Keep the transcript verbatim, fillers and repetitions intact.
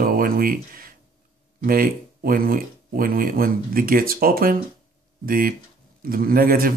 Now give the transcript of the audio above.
When we make when we when we when the gates open, the the negative.